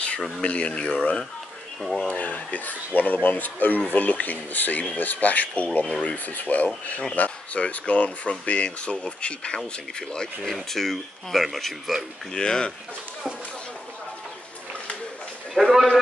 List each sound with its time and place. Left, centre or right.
0.4 s speech: left
2.0 s speech: left; by 10.5 s centre
10.5 s speech: centre
12.3 s speech: centre
15.5 s speech: centre